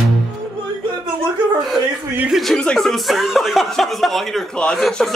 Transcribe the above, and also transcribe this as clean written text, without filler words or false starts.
Oh my god, the look of her face when you could, she was like so certain, like when she was walking to her closet, she's